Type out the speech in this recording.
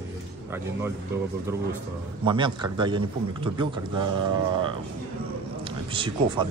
1-0 было бы в другую сторону. Момент, когда я не помню, кто бил, когда Писяков.